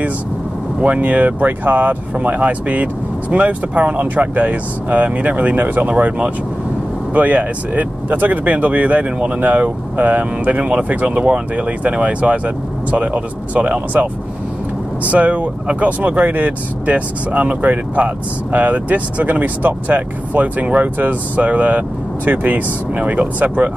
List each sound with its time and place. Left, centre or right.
0.7 s speech: right
7.2 s speech: right
15.0 s speech: right